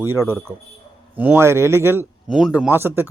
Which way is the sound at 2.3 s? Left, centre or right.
Centre.